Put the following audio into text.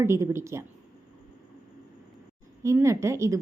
ചെയ്ത് പിടിക്കുക. എന്നിട്ട് ഇത്.